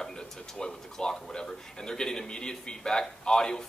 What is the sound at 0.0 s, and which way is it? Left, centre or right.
Speech, centre.